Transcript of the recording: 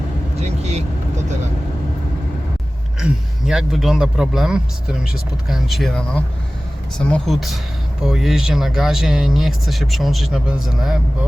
Dzięki, to tyle. Jak wygląda problem, z którym się spotkałem dzisiaj rano? Samochód po jeździe na gazie nie chce się przełączyć na benzynę, bo